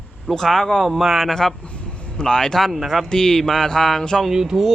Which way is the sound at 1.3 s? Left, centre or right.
Centre.